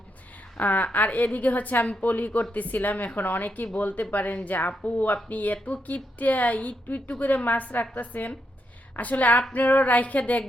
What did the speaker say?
আর এদিকে হচ্ছে আমি পলি করতেছিলাম। এখন অনেকেই বলতে পারেন যে আপু আপনি এত কিপটে একটু একটু করে মাছ রাখতেছেন। আসলে আপনারাও রাইখে দেখ।